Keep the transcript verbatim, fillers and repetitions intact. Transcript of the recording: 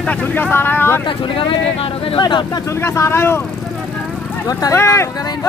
झुल गया सारा यार, झोटा झुल गया भाई, बेकार हो गया झोटा, झोटा झुल गया सारा यो। झोटा बेकार हो गया भाई।